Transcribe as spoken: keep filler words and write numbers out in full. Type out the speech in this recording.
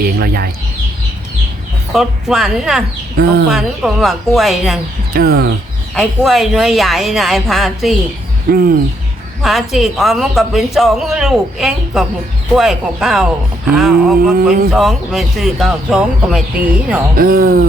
องเหรอยาย ก็ฝันนะ เออ ก็ฝันก็ว่ากล้วยนะ เออ ไอ้กล้วยหน่วยใหญ่นะไอ้พาซีก อืม พาซีกออกมันก็เป็นสองลูกเองก็กล้วยก็เก้าพาออกมาเป็นสองก็ไม่ซื้อเก้าสองก็ไม่ตีเนาะ เออ